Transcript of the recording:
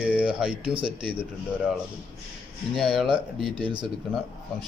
ഹൈറ്റും സെറ്റ് ചെയ്തിട്ടുണ്ട് ഒരാളത്. ഇനി അയാളെ ഡീറ്റെയിൽസ് എടുക്കണ ഫംഗ്ഷൻ.